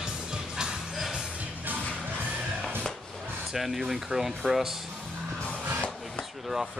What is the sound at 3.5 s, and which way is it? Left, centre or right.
Speech, centre.